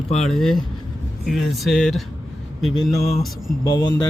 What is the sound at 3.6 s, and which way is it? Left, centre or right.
Speech, centre.